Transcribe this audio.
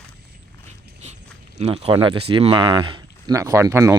นครราชสีมา นครพนม